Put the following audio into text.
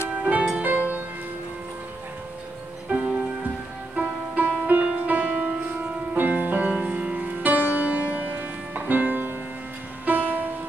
(no speech)